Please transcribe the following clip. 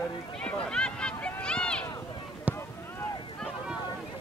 Come on.